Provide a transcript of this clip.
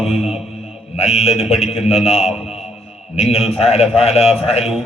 നല്ലത് പഠിക്കുന്ന നാവ്. നിങ്ങൾ ഫഅല ഫഅല ഫഅലു.